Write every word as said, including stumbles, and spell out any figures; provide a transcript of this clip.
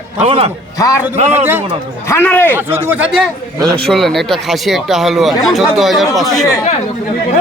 হবে না। ছাড়। না না, দেবো না, দেবো না। থানা রে। দর্শক শুনলেন, একটা খাসি একটা হালুয়া, চোদ্দ হাজার পাঁচশো।